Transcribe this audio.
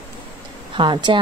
好，这样。